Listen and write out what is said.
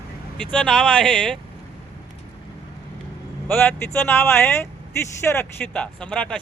तिचं नाव आहे, बघा, तिचं नाव आहे तिष्य रक्षिता. सम्राट.